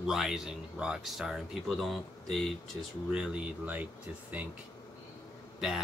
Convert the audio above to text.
Rising rock star, and people don't, they just really like to think bad.